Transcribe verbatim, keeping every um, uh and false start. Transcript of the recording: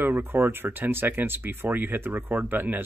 Records for ten seconds before you hit the record button as